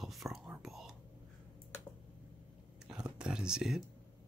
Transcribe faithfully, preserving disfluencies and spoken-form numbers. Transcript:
Vulnerable. Uh, that is it.